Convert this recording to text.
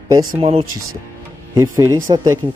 Péssima notícia. Referência técnica.